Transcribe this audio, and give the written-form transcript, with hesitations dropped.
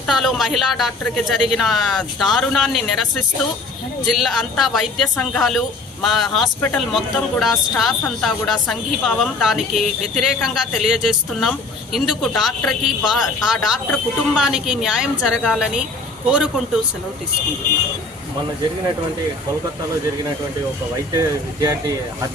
కోల్కతాలో మహిళా డాక్టర్కి జరిగిన దారుణాన్ని నిరసిస్తూ జిల్లా అంతా వైద్య సంఘాలు, మా హాస్పిటల్ మొత్తం కూడా స్టాఫ్ అంతా కూడా సంఘీభావం దానికి వ్యతిరేకంగా తెలియజేస్తున్నాం. ఇందుకు డాక్టర్కి ఆ డాక్టర్ కుటుంబానికి న్యాయం జరగాలని కోరుకుంటూ సెలవు తీసుకుంటున్నాం. మొన్న జరిగినటువంటి కోల్కతాలో జరిగినటువంటి ఒక వైద్య విద్యార్థి.